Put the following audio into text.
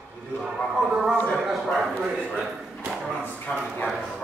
We do Harambee. Oh, the Harambee, that's right. Right? It means come together.